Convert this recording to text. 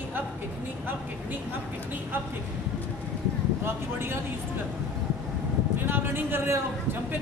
Up kick, knee up kick, knee up kick, knee up kick, तो आपकी body क्या होती है, यूज टू करती है। लेकिन आप रनिंग कर रहे हो, जंपिंग।